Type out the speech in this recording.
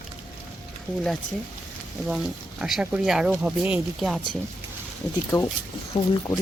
ফুল আছে এবং আশা করি আরও হবে। এদিকে আছে, এদিকেও ফুল করে।